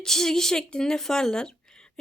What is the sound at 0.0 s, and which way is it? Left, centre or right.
Speech, centre.